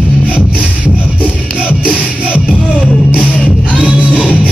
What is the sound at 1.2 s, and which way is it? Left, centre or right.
Music, right.